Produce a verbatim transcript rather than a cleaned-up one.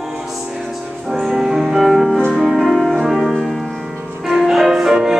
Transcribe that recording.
Santa Fe. And I'm free.